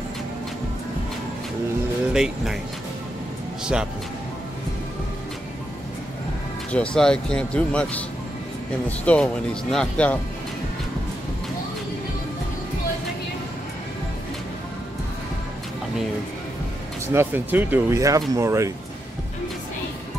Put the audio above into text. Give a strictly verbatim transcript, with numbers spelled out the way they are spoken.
Late night shopping. Josiah can't do much in the store when he's knocked out. I mean, it's nothing to do. We have them already. I'm just saying.